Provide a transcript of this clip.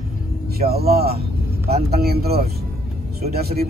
Insya Allah pantengin terus. Sudah 1000.